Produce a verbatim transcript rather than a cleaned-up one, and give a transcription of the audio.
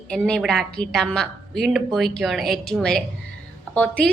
എന്നെ ഇവിടെ ആക്കിയിട്ട് അമ്മ വീണ്ടും പോയിക്കുവാണ് A T M വരെ. അപ്പോൾ ഒത്തിരി.